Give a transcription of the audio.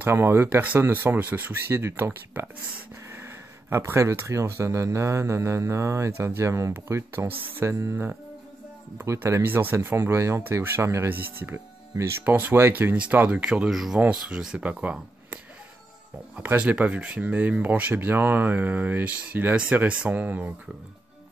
Contrairement à eux, personne ne semble se soucier du temps qui passe. Après le triomphe nanana, nanana est un diamant brut en scène, brut à la mise en scène flamboyante et au charme irrésistible. Mais je pense, ouais, qu'il y a une histoire de cure de jouvence ou je sais pas quoi. Bon, après, je l'ai pas vu le film, mais il me branchait bien, et il est assez récent, donc.